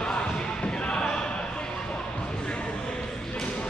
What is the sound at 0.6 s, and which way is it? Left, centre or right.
Thump, left.